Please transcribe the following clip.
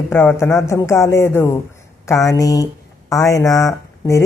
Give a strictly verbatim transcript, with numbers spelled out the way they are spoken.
ప్రవర్తన అర్థం కాలేదు. కానీ ఆయన.